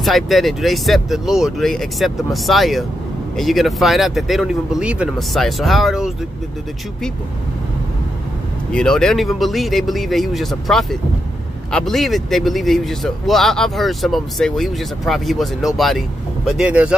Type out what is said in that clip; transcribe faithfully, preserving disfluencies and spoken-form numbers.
Type that in. Do they accept the Lord? Do they accept the Messiah? And you're gonna find out that they don't even believe in the Messiah. So how are those the, the, the, the true people? You know, they don't even believe. They believe that he was just a prophet. I believe it. They believe that he was just a, well, I, I've heard some of them say, well, he was just a prophet. He wasn't nobody. But then there's